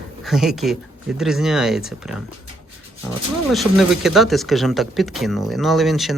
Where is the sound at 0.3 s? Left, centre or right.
Centre.